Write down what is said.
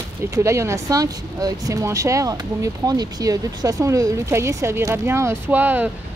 Et que là, il y en a 5, que c'est moins cher, vaut mieux prendre. Et puis, de toute façon, le cahier servira bien soit.